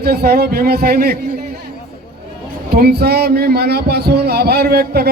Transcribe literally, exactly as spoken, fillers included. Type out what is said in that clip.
सर्व भीमसैनिक, तुमचा मी मनापासून आभार व्यक्त.